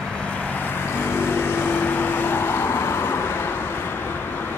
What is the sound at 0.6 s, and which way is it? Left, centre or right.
Vehicle, left.